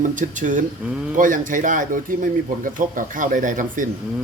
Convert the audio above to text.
มันชื้นๆก็ยังใช้ได้โดยที่ไม่มีผลกระทบกับข้าวใด ๆ ทั้งสิ้น